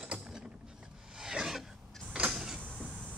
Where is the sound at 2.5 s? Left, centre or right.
Left.